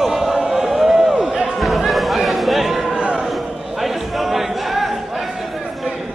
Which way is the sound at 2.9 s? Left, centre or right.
Centre.